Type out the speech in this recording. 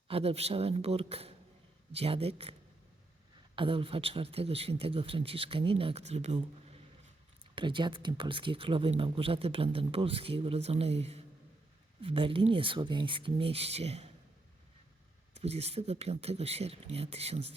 Adolf Schauenburg, dziadek Adolfa IV, świętego Franciszkanina, który był pradziadkiem polskiej królowej Małgorzaty Brandenburskiej, urodzonej w Berlinie, słowiańskim mieście, 25 sierpnia.